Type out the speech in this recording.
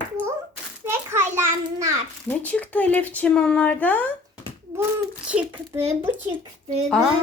Ve kalemler. Ne çıktı Elifçim onlardan? Bu çıktı, bu çıktı. Aa.